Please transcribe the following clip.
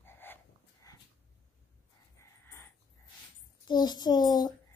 This.